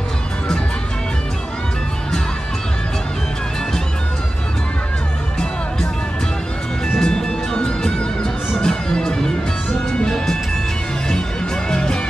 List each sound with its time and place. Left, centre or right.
7.0 s music: centre
11.7 s music: centre